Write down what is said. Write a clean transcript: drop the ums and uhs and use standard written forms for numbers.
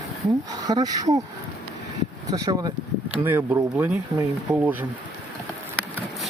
Ну, хорошо. Це ще вони не оброблені, ми їм положимо.